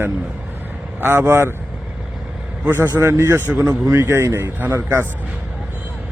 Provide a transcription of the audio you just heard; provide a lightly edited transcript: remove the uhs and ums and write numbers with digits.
না। আবার প্রশাসনের নিজস্ব কোনো ভূমিকাই নেই, থানার কাজ কি?